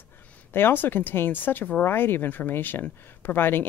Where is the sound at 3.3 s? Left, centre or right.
Left.